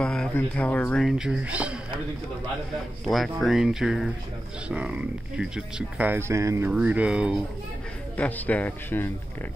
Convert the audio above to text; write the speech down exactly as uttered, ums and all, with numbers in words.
Five and Power Rangers, Black Ranger, some Jujutsu Kaisen, Naruto, Best Action, got